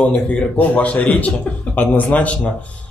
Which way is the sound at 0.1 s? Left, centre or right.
Centre.